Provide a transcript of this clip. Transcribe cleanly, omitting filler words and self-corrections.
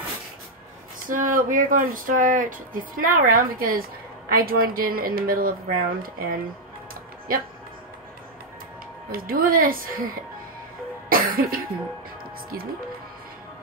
So we are going to start the finale round because I joined in the middle of the round, and yep. Let's do this. Excuse me.